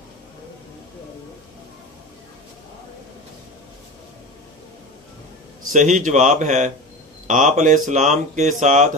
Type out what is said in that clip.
सही जवाब है आप अलैहिस्सलाम के साथ।